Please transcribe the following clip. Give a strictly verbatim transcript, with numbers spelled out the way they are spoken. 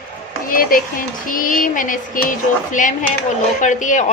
ये देखें जी, मैंने इसकी जो फ्लेम है वो लो कर दी है।